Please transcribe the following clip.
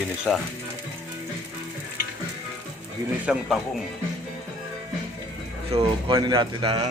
Ginisa. Ginisang tahong. So, kunin natin ang